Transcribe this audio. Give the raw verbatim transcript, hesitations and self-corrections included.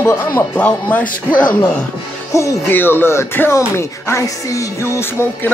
But I'm about my Skrilla. Who realer? Tell me. I see you smoking.